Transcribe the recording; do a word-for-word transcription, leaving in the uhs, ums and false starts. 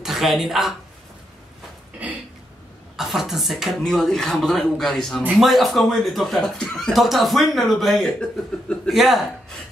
Taqaanin ah afartan second. Niyo aad ilkaan badan ay ugu gaadaysaa. May, afkan weyn toogtaan toogta af weynna loo baahan yahay ya.